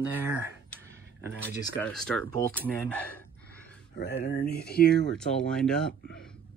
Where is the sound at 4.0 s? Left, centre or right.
Left.